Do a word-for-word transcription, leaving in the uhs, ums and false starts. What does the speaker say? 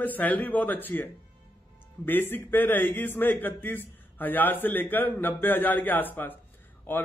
Salary बहुत अच्छी है, बेसिक पे रहेगी इसमें इकतीस हजार से लेकर नब्बे हजार के आसपास। और।